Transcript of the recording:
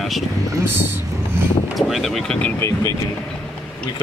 It's weird that we cook and bake bacon. We cook.